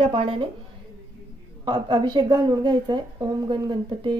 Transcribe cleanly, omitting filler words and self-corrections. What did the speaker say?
या पाण्याने अभिषेक घालून घ्यायचा आहे. ओम गण गणपती.